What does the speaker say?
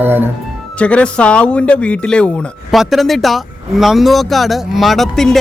ചക്കരെ സാവുവിന്റെ വീട്ടിലെ ഊണ്. പത്തനംതിട്ട നന്നുവക്കാട് മഠത്തിന്റെ